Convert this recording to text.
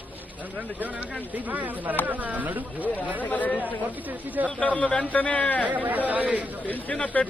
ధరలు వెంటనే పెంచిన.